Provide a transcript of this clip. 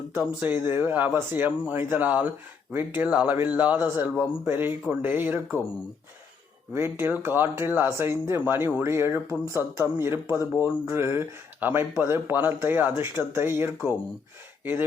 சுத்தம் செய்து அவசியம். இதனால் வீட்டில் அளவில்லாத செல்வம் பெருகிக் கொண்டே இருக்கும். வீட்டில் காற்றில் அசைந்து மணி ஒலி எழுப்பும் சத்தம் இருப்பது போன்று அமைப்பது பணத்தை அதிர்ஷ்டத்தை ஈர்க்கும். இது.